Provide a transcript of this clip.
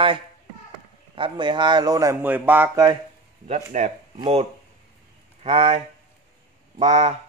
H12 lô này 13 cây, rất đẹp. 1 2 3.